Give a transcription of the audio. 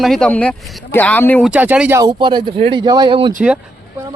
નહીં તમને કે આમની ઊંચા ચડી જાવ, ઉપર જ રેડી જવાય એવું છે.